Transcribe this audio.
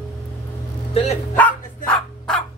Tell him.